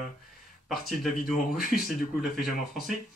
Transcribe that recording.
partie de la vidéo en russe et du coup je la fais jamais en français.